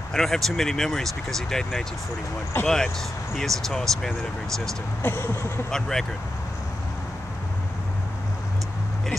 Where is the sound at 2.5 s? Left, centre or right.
Left.